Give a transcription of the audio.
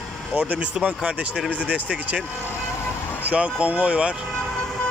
Orada Müslüman kardeşlerimizi destek için şu an konvoy var.